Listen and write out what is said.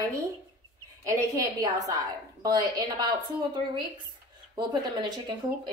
Tiny, and they can't be outside. But in about 2 or 3 weeks, we'll put them in a chicken coop.